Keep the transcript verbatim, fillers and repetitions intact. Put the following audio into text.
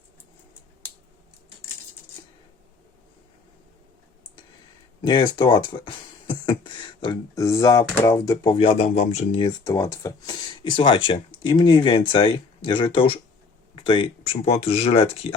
Nie jest to łatwe. Zaprawdę powiadam Wam, że nie jest to łatwe. I słuchajcie, i mniej więcej, jeżeli to już tutaj przy pomocy żyletki.